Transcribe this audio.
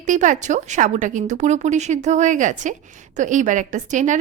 দেখতেই পাচ্ছ সাবুটা কিন্তু পুরোপুরি সিদ্ধ হয়ে গেছে। তো এইবার একটা স্ট্রেনার।